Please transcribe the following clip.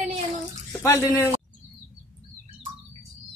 ପାଇଲ୍ ଦିନେ।